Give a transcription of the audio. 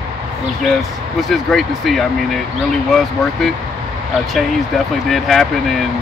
Was just great to see. I mean, it really was worth it. Change definitely did happen, and